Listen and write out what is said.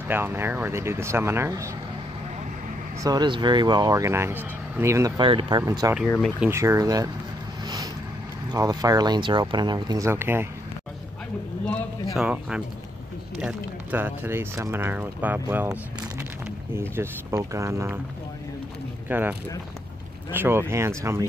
Down there where they do the seminars. So it is very well organized. And even the fire department's out here making sure that all the fire lanes are open and everything's okay. So I'm at today's seminar with Bob Wells. He just spoke on, got a show of hands how many